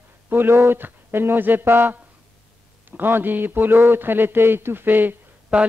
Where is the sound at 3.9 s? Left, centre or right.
Right.